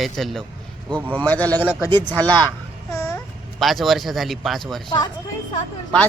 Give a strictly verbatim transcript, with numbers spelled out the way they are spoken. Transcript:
चाललो गो. मम्माचं लग्न कधीच झाला? पाच वर्ष झाली, पाच वर्ष. पाच काही सात वर्ष. पाच.